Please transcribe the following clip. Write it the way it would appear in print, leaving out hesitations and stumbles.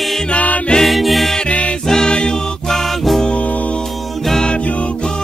Namenye neza yuko ankunda by'ukuri.